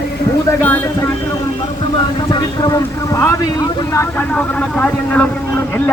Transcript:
ഭൂതകാല ചരിത്രവും വർത്തമാന ചരിത്രവും ഭാവിയിൽ ഉണ്ടാക്കാൻ പോകുന്ന കാര്യങ്ങളും എല്ലാം.